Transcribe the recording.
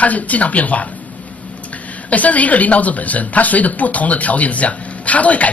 它是经常变化的。哎，甚至一个领导者本身，他随着不同的条件之下，他都会改。